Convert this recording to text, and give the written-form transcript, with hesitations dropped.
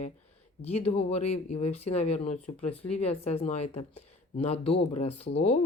Дід говорив, і ви всі, мабуть, цю прислів'я це знаєте. На добре слово.